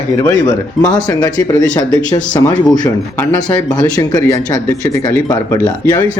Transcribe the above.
हिरवळीवर महासंघाचे प्रदेशाध्यक्ष समाजभूषण अण्णासाहेब भालशंकर यांच्या अध्यक्षतेखाली पार पडला. यावेळी.